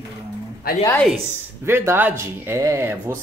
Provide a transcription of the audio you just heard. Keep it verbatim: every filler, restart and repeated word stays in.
Aliás, verdade, é, você.